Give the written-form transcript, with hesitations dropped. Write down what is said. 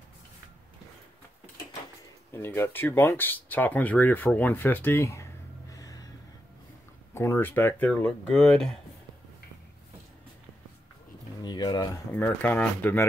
And you got two bunks. Top one's rated for 150. Corners back there look good. And you got a Americana Dometic.